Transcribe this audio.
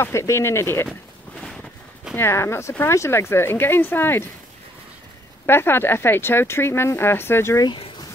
Stop it being an idiot. Yeah, I'm not surprised your legs hurting. Get inside. Beth had FHO treatment, surgery.